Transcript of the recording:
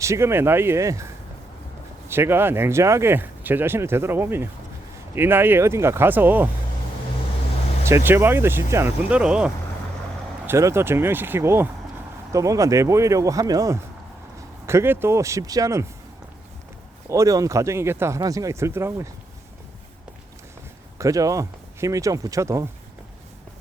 지금의 나이에 제가 냉정하게 제 자신을 되돌아보면요, 이 나이에 어딘가 가서 재취업하기도 쉽지 않을 뿐더러 저를 또 증명시키고 또 뭔가 내보이려고 하면 그게 또 쉽지 않은 어려운 과정이겠다 하는 생각이 들더라고요. 그저 힘이 좀 붙여도.